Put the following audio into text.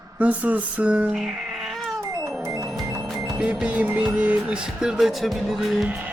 Nasılsın? Bebeğim benim. Işıkları da açabilirim.